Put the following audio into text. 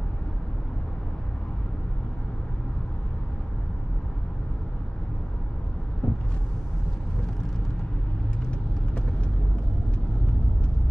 (no speech)